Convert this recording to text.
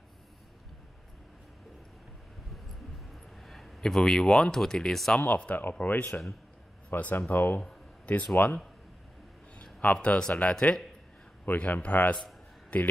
If we want to delete some of the operation, for example, this one, after select it, we can press delete.